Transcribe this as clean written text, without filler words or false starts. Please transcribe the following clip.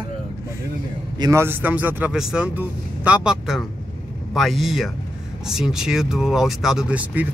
Não, de maneira nenhuma. E nós estamos atravessando Tabatinga, Bahia, sentido ao estado do Espírito.